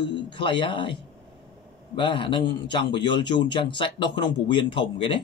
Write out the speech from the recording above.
ខ្លីហើយ។ បាទ អានឹងចង់បញ្យល់ជូនអញ្ចឹង សាច់ដុះក្នុងពោះវៀនធំគេណា។